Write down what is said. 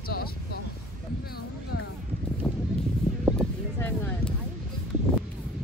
진짜 아쉽다. 인생은 혼자야. 인생은.